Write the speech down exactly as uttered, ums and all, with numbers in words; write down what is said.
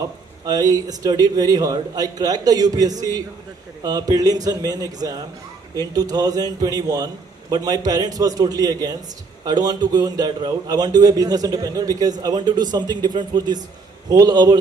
I studied very hard. I cracked the U P S C uh, prelims and main exam in two thousand twenty-one, but my parents was totally against. I don't want to go in that route. I want to be a business entrepreneur because I want to do something different for this whole our.